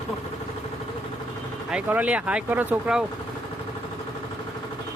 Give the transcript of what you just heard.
હાય કરો લે, હાય કરો છોકરાઓ.